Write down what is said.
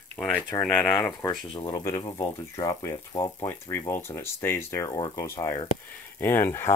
When I turn that on, of course, there's a little bit of a voltage drop. We have 12.3 volts and it stays there or it goes higher. And how